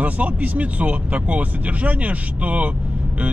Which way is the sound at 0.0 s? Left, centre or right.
Right.